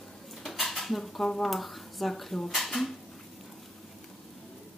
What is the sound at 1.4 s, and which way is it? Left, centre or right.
Speech, centre.